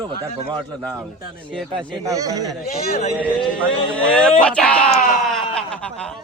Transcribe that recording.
વધારે ભમાવો એટલે ના આવે. શેટા શેટા ઉભા રહેજો. 50.